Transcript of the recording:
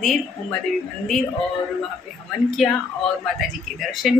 उमा देवी मंदिर, और वहाँ पे हवन किया और माता जी के दर्शन।